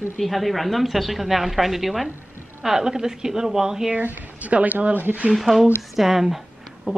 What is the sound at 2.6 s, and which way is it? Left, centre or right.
A woman's voice, centre.